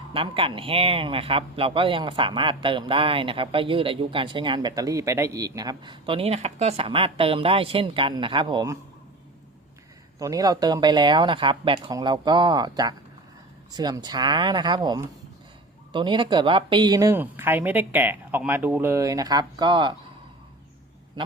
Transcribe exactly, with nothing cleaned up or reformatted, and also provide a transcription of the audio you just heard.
น้ำกลั่นแห้งนะครับ เราก็ยังสามารถเติมได้นะครับ ก็ยืดอายุการใช้งานแบตเตอรี่ไปได้อีกนะครับ ตัวนี้นะครับก็สามารถเติมได้เช่นกันนะครับผม ตัวนี้เราเติมไปแล้วนะครับ แบตของเราก็จะ เสื่อมช้านะครับผม ตัวนี้ถ้าเกิดว่าปีหนึ่งใครไม่ได้แกะออกมาดูเลยนะครับ ก็